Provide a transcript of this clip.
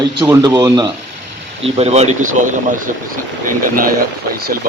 നയിച്ചു കൊണ്ടുപോകുന്ന ഈ പരിപാടിക്ക് സ്വാഗതം പ്രിയങ്കരനായ ഫൈസൽ.